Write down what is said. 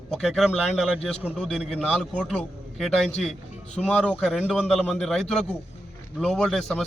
ఒక ఎకరం land allot చేసుకుంటూ దీనికి 4 కోట్లు కేటాయించి సుమారు ఒక 200 మంది రైతులకు లో వోల్టేజ్ సమస్య.